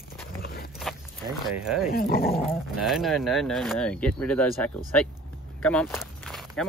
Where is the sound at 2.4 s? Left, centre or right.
Centre.